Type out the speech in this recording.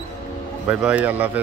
Bye bye, Allah Hafez.